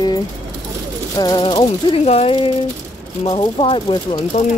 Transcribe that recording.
我唔知點解唔係好 vibe with 倫敦。